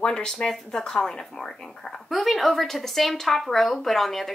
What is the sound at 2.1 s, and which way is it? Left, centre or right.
Speech, centre.